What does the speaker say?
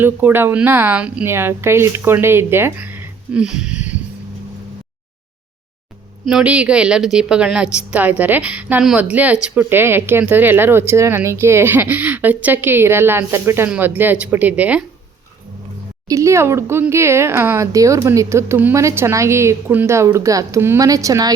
ಕೂಡ ಅವನ್ನ ಕೈಲಿ ಇಟ್ಕೊಂಡೇ ಇದ್ದೆ. ನೋಡಿ, ಈಗ ಎಲ್ಲರೂ ದೀಪಗಳನ್ನ ಹಚ್ತಾ ಇದ್ದಾರೆ. ನಾನು ಮೊದಲೇ ಹಚ್ಬಿಟ್ಟೆ, ಯಾಕೆ ಅಂತಂದರೆ ಎಲ್ಲರೂ ಹಚ್ಚಿದ್ರೆ ನನಗೆ ಹಚ್ಚೋಕ್ಕೆ ಇರಲ್ಲ ಅಂತಂದ್ಬಿಟ್ಟು ನಾನು ಮೊದಲೇ ಹಚ್ಬಿಟ್ಟಿದ್ದೆ. ಇಲ್ಲಿ ಆ ಹುಡ್ಗಂಗೆ ದೇವ್ರು ಬಂದಿತ್ತು. ತುಂಬಾ ಚೆನ್ನಾಗಿ ಕುಣ್ದ ಹುಡ್ಗ, ತುಂಬಾ ಚೆನ್ನಾಗಿ.